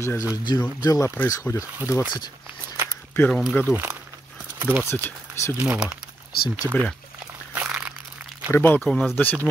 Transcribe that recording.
Здесь дела происходят в 21 году, 27 сентября. Рыбалка у нас до 7.